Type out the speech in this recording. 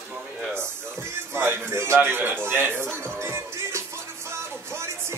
Yeah. Not even a dent.